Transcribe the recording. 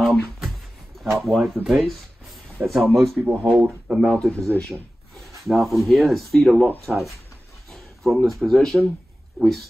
Arm out wide for base. That's how most people hold a mounted position. Now from here, his feet are locked tight. From this position, we